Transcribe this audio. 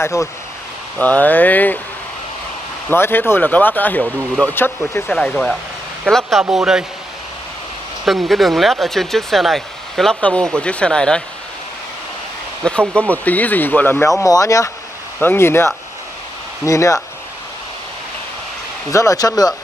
Thôi. Đấy. Nói thế thôi là các bác đã hiểu đủ độ chất của chiếc xe này rồi ạ. Cái lắp cabo đây, từng cái đường led ở trên chiếc xe này, cái lắp cabo của chiếc xe này đây, nó không có một tí gì gọi là méo mó nhá. Các bác nhìn đấy ạ, nhìn đấy ạ, rất là chất lượng.